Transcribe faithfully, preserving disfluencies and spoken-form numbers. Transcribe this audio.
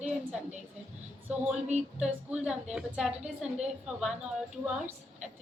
And Sundays ہے۔ So whole week تاں school جاندے آ، but Saturday, Sunday for one or two hours ایتھے۔